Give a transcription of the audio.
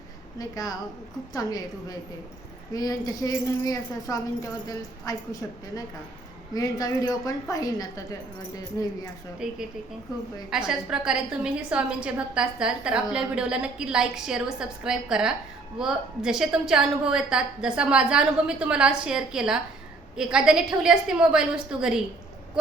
नाही का, खूप चांगले आहेत उभे ते. मी यांच्याशी नेहमी असं स्वामींच्याबद्दल ऐकू शकते नाही का. मी यांचा व्हिडिओ पण पाहीन आता ते, म्हणजे नेहमी असं. ठीक आहे, ठीक आहे. खूप आहे छान. अशाच प्रकारे तुम्हीही स्वामींचे भक्त असाल तर आपल्या व्हिडिओला नक्की लाईक, शेअर व सबस्क्राईब करा. व जसे तुमचे अनुभव येतात, जसा माझा अनुभव मी तुम्हाला आज शेअर केला, एखाद्याने ठेवली असती मोबाईल वस्तू घरी.